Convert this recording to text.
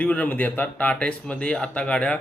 व्हीलरमध्ये येतात. टाटा एसमध्ये आता गाड्या.